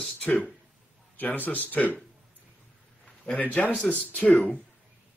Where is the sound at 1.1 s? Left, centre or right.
Left.